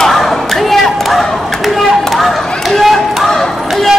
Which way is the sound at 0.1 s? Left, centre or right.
Centre.